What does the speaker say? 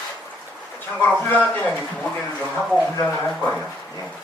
참고로 훈련할 때는 여기 보호대를 좀 하고 훈련을 할 거예요. 예.